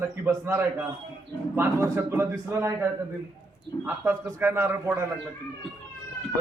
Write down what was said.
नक्की बसणार आहे का? 5 वर्षात तुला दिसलं नाही का कधी? आताच कसं काय नारळ फोडायला लागला तुम्ही?